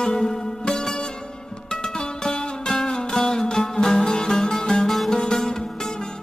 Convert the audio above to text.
(no speech)